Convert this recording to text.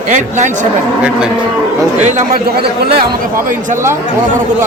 897। 897। এই নাম্বার যোগাযোগ করলে আমাকে পাবে ইনশাল্লাহ। বড় বড় গরু।